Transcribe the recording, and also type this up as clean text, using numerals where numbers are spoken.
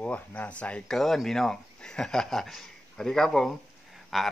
หน้าใสเกินพี่น้อง สวัสดีครับผม